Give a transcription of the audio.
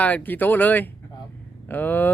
กี่โต๊ะเลย ครับ เอ